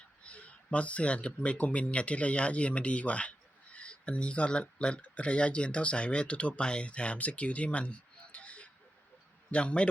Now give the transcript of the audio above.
บอสเถื่อนกับเมกุมินไงที่ระยะยืนมันดีกว่า อันนี้ก็ ระยะยืนเท่าสายเวททั่วๆไป แถม skill ที่มัน ยังไม่